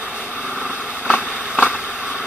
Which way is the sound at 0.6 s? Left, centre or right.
Left.